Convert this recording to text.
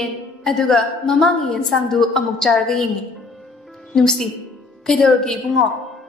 ꯑꯗꯨꯒ ꯃꯃꯥꯡꯒꯤ ꯌꯦꯟꯁꯥꯡꯗꯨ ꯑꯃꯨꯛ ꯆꯥꯔꯒ ꯌꯦꯡꯉꯤ꯫ ꯅꯨꯡꯁꯤ, ꯀꯩꯗꯧꯔꯒꯦ ꯏꯕꯨꯡꯉꯣ?